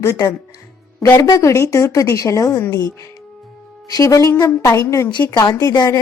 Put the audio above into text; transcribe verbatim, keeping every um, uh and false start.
అద్భుతం. గర్భగుడి తూర్పు దిశలో ఉంది. శివలింగం పైనుంచి కాంతిధార.